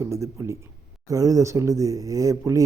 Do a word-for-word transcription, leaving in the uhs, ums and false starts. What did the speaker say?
சொல்லுது புலி. கழுதை சொல்லுது, ஏ புலி.